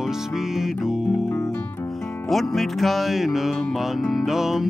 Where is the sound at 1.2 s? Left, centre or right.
Left.